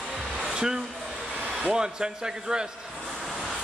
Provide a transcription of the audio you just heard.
2, 1, 10 seconds rest.